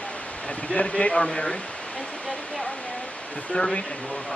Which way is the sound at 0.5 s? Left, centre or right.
Left.